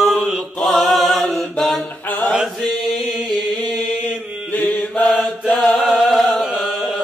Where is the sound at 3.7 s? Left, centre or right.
Left.